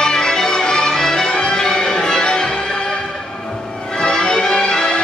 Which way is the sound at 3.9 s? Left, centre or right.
Centre.